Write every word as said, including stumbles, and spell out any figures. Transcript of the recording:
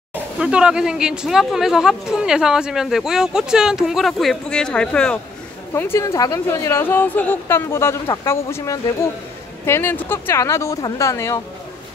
똘똘하게 생긴 중하품에서 하품 예상하시면 되고요. 꽃은 동그랗고 예쁘게 잘 펴요. 덩치는 작은 편이라서 소국단보다 좀 작다고 보시면 되고, 대는 두껍지 않아도 단단해요.